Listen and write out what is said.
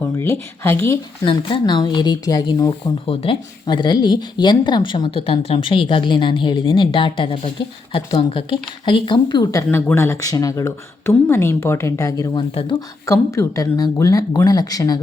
ಕೊಳ್ಳಿ. ಹಾಗೆಯೇ ನಂತರ ನಾವು ಈ ರೀತಿಯಾಗಿ ನೋಡ್ಕೊಂಡು ಹೋದರೆ ಅದರಲ್ಲಿ ಯಂತ್ರಾಂಶ ಮತ್ತು ತಂತ್ರಾಂಶ ಈಗಾಗಲೇ ನಾನು ಹೇಳಿದ್ದೇನೆ ಡಾಟಾದ ಬಗ್ಗೆ 10 ಅಂಕಕ್ಕೆ. ಹಾಗೆ ಕಂಪ್ಯೂಟರ್ನ ಗುಣಲಕ್ಷಣಗಳು ತುಂಬಾ ಇಂಪಾರ್ಟೆಂಟ್ ಆಗಿರುವಂಥದ್ದು. ಕಂಪ್ಯೂಟರ್ನ ಗುಣಲಕ್ಷಣಗಳು.